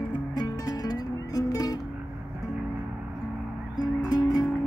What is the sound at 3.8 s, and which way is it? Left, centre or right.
Music, left.